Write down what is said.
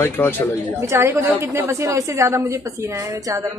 कहाँ चला गया? बेचारे को देखो कितने पसीना, इससे ज्यादा मुझे पसीना है चादर।